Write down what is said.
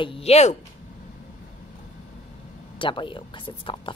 U. W, because it's got the